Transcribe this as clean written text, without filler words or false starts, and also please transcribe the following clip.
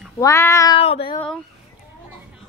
Wow, Bill.